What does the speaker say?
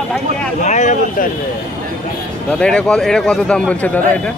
দাদা এটা কত দাম বলছে দাদা এটা?